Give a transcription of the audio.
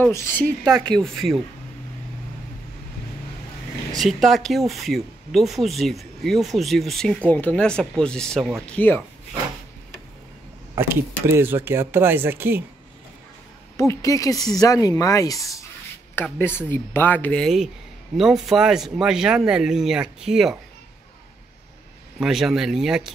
Então, se tá aqui o fio, se tá aqui o fio do fusível e o fusível se encontra nessa posição aqui, ó, aqui preso aqui atrás aqui, por que que esses animais cabeça de bagre aí não faz uma janelinha aqui, ó, uma janelinha aqui?